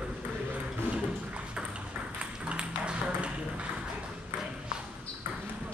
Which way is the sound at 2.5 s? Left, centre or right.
Right.